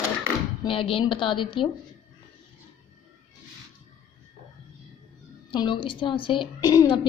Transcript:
मैं अगेन बता देती हूँ। हम लोग इस तरह से अपनी।